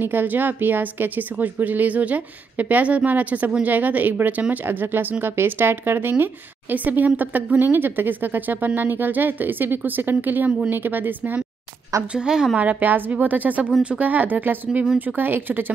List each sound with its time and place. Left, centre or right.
0.0 s a woman's voice: right
12.1 s a woman's voice: centre
12.5 s speech: right